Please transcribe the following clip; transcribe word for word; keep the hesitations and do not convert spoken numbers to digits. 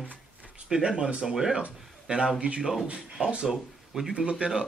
Spend that money somewhere else, and I will get you those also, where you can look that up.